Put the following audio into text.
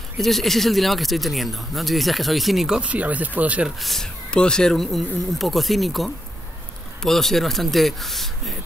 Entonces ese es el dilema que estoy teniendo, ¿no? Tú decías que soy cínico, sí, a veces puedo ser un poco cínico, puedo ser bastante